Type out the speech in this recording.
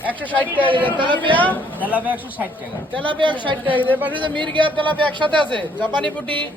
160 টাকা KG. Tilapia? Tilapia 160 টাকা। Tilapia 160 টাকা কেজি। এর পাশে যে মির্গে আর তেলাপিয়া একসাথে আছে, জাপানি পুটি।